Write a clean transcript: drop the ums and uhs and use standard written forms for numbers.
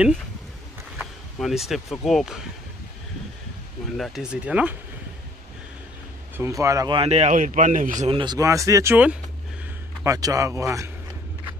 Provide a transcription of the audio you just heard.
In. Man, the step for go up. Man, that is it, you know. Some father go on there, wait for them, so I'm just going to stay tuned. Watch how go on.